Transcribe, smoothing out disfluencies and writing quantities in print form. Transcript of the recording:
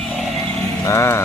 Nah.